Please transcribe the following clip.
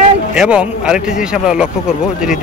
এবং আরেকটি জিনিস আমরা লক্ষ্য করব, যেটি।